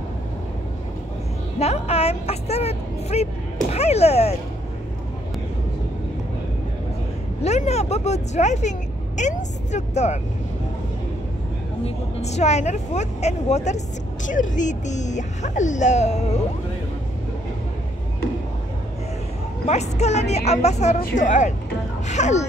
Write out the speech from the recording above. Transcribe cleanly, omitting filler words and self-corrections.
Now I'm asteroid free pilot. Luna Bubble driving instructor. Trainer food and water security. Hello. Mars Colony Ambassador to Earth. Hello.